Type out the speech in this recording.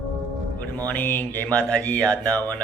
Good morning, જય માતાજી. આજના.